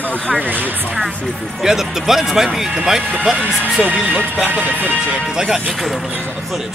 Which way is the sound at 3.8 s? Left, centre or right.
Right.